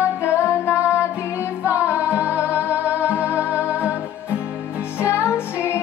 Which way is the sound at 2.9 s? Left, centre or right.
Centre.